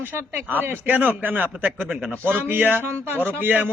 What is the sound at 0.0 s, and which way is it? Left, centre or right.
A man's voice, right.